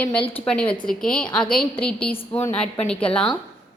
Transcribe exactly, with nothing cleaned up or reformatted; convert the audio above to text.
Melt பண்ணி வச்சுருக்கேன். Again three teaspoon add பண்ணிக்கலாம்.